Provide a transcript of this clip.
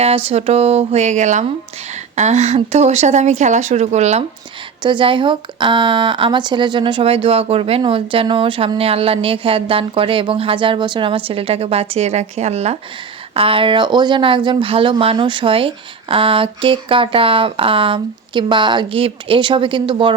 ছোট হয়ে গেলাম, তো ওর সাথে আমি খেলা শুরু করলাম। তো যাই হোক, আমার ছেলের জন্য সবাই দোয়া করবেন, ও যেন সামনে আল্লাহ নেক হায়াত দান করে এবং হাজার বছর আমার ছেলেটাকে বাঁচিয়ে রাখে আল্লাহ। আর ও যেন একজন ভালো মানুষ হয়। কেক কাটা কিংবা গিফট এইসবই কিন্তু বড়।